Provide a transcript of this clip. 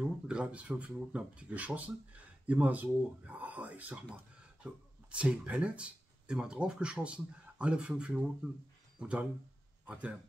Minuten, 3 bis 5 Minuten habe ich die geschossen. Immer so, ja, ich sag mal, so 10 Pellets, immer drauf geschossen, alle 5 Minuten und dann hat der